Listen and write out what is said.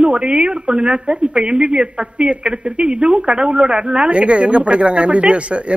ஒரே ஒரு பொண்ணு தான் சார். இப்ப MBBS first year கிடைச்சிருக்கு. இதுவும் கடவுளோட அருளால. எங்க படிக்கிறாங்க MBBS?